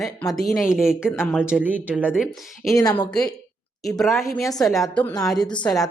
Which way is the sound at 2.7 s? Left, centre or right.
Centre.